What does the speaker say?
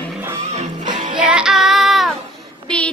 Yeah, I'll be.